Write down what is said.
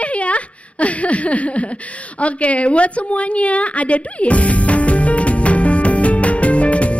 Ya. Oke, buat semuanya ada Duyeh.